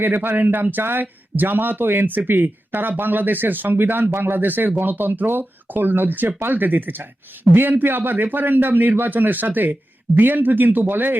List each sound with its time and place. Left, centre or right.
0.0 s speech: right